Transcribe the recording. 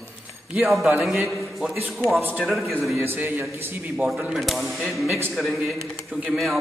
ये आप डालेंगे और इसको आप स्टिरर के ज़रिए से या किसी भी बॉटल में डाल के मिक्स करेंगे, क्योंकि मैं।